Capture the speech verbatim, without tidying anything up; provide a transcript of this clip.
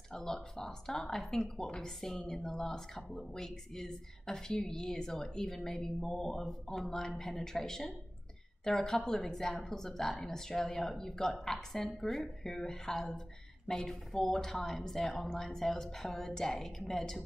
A lot faster. I think what we've seen in the last couple of weeks is a few years or even maybe more of online penetration. There are a couple of examples of that in Australia. You've got Accent Group, who have made four times their online sales per day compared to